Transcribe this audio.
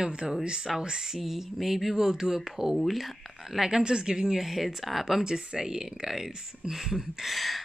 Of those, I'll see. Maybe we'll do a poll. Like, I'm just giving you a heads up. I'm just saying, guys.